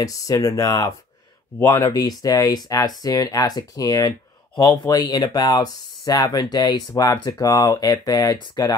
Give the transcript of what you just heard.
Soon enough. One of these days, as soon as I can. Hopefully in about 7 days left to go, if it's gonna